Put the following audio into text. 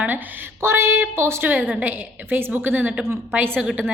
കുറേ പോസ്റ്റ് വരുന്നുണ്ട് ഫേസ്ബുക്കിൽ നിന്നിട്ട് പൈസ കിട്ടുന്ന.